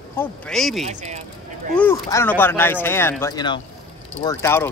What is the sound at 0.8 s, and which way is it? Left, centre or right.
Speech, right.